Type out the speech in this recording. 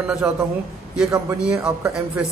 करना चाहता हूँ। ये कंपनी है आपका एमफेस।